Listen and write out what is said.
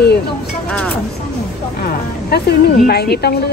ถ้าซื้อหนึ่งใบไม่ต้องเลือก。